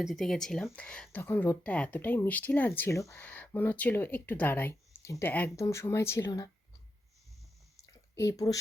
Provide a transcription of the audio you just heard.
দিতে গেছিলাম, তখন রোদটা এতটাই মিষ্টি লাগছিল, মনে হচ্ছিলো একটু দাঁড়াই, কিন্তু একদম সময় ছিল না। এই পুরো।